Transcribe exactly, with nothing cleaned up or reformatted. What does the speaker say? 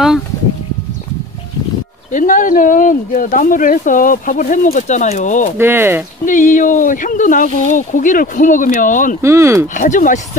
옛날에는 나물을 해서 밥을 해 먹었잖아요. 네. 근데 이 향도 나고 고기를 구워 먹으면 음. 아주 맛있어요.